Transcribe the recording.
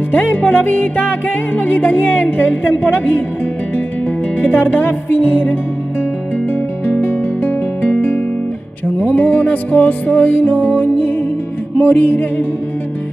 Il tempo la vita che non gli dà niente, il tempo la vita che tarda a finire. C'è un uomo nascosto in ogni morire.